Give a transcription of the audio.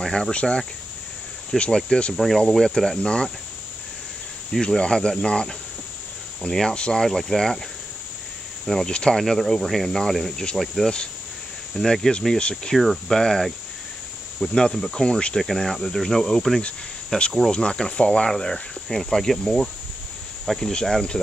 My haversack, just like this, and bring it all the way up to that knot. Usually I'll have that knot on the outside like that, and then I'll just tie another overhand knot in it just like this, and that gives me a secure bag with nothing but corners sticking out, that there's no openings. That squirrel's not going to fall out of there. And if I get more, I can just add them to